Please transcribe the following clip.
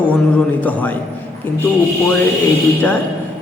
অনুরণিত হয়, কিন্তু উপরের এই দুইটা।